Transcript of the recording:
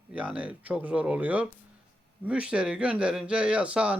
Yani çok zor oluyor. Müşteri gönderince ya sağ.